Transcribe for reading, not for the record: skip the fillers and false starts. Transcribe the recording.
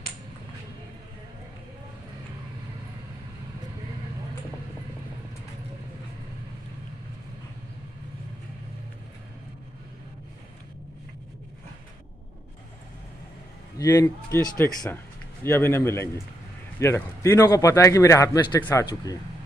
ये इनकी स्टिक्स हैं, ये अभी नहीं मिलेंगी। ये देखो, तीनों को पता है कि मेरे हाथ में स्टिक्स आ चुकी हैं।